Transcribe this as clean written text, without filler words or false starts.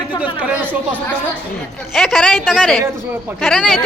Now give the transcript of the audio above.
ಕರೆ ಸೋಪ ಸುಲ್ತಾನ. ಏ, ಖರೆ ಐತ್ ತಗೋರಿ, ಖರೇನ ಐತಿ.